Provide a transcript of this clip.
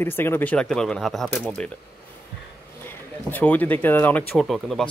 30 সেকেন্ডও বেশি রাখতে পারবেন হাতের মধ্যে। এটা ছবিটি দেখতে যায় অনেক ছোট, কিন্তু।